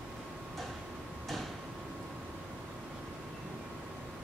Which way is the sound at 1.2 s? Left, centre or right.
Centre.